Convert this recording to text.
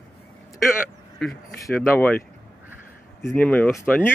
Ще давай. Зніми останню.